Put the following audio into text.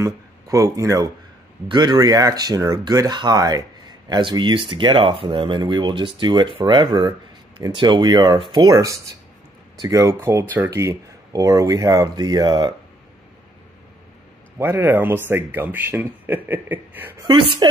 Quote, you know, good reaction or good high as we used to get off of them, and we will just do it forever until we are forced to go cold turkey, or we have the, why did I almost say gumption? Who said